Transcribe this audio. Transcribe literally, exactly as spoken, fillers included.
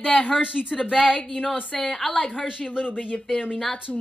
That Hershey to the bag, you know what I'm saying? I like Hershey a little bit, you feel me? Not too